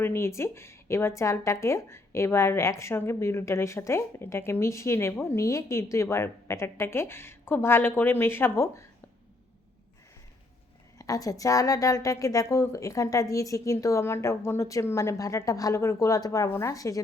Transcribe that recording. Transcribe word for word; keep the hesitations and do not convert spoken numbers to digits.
নিয়েছি। এবার চালটাকে এবার একসঙ্গে বিউলির ডালের সাথে এটাকে মিশিয়ে নেব। নিয়ে কিন্তু এবার ব্যাটারটাকে খুব ভালো করে মেশাবো। আচ্ছা, চাল আর ডালটাকে দেখো এখানটা দিয়েছি, কিন্তু আমারটা মনে হচ্ছে মানে ভাটারটা ভালো করে গোলাতে পারবো না, সেজন্য।